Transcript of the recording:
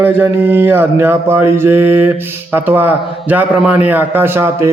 जनी आज्ञा पाळीजे. अथवा ज्याप्रमाणे आकाशात.